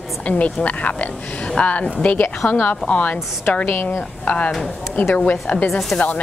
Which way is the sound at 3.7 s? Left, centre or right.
Left.